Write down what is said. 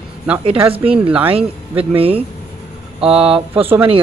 Now it has been lying with me for so many years.